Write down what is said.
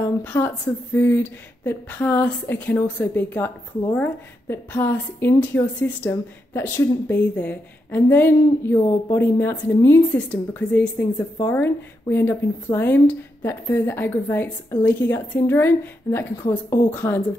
Parts of food that pass, it can also be gut flora, that pass into your system that shouldn't be there. And then your body mounts an immune system because these things are foreign. We end up inflamed. That further aggravates leaky gut syndrome, and that can cause all kinds of